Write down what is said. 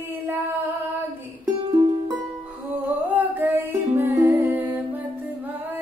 लागी हो गई मैं।